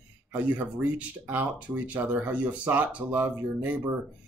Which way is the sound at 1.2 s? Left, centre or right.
Right.